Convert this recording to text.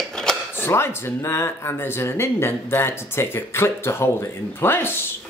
Slides in there, and there's an indent there to take a clip to hold it in place.